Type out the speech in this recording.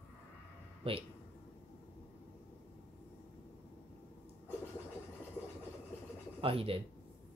Wait. Oh, he did.